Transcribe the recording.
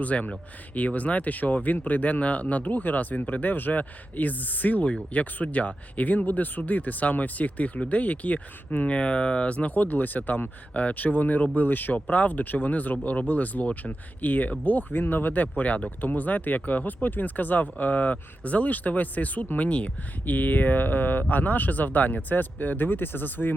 Землю. І ви знаєте, що він прийде на другий раз, він прийде вже із силою, як суддя, і він буде судити саме всіх тих людей, які знаходилися там, чи вони робили що правду, чи вони робили злочин. І Бог, він наведе порядок. Тому, знаєте, як Господь, він сказав: "Залиште весь цей суд мені". А наше завдання — це дивитися за своїми.